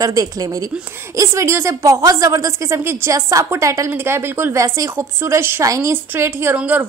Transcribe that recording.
कर देख ले मेरी इस वीडियो से। बहुत ज़बरदस्त किस्म की, जैसा आपको टाइटल में दिखाया बिल्कुल वैसे ही खूबसूरत shiny straight hair होंगे और।